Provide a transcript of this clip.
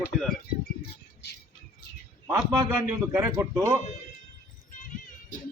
ಕೊಟ್ಟಿದ್ದಾರೆ. ಮಹಾತ್ಮ ಗಾಂಧಿ ಒಂದು ಕರೆ ಕೊಟ್ಟು.